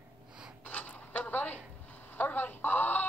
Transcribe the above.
Everybody! Everybody!